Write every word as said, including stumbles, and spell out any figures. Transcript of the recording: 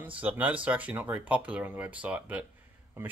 I've noticed they're actually not very popular on the website, but I'm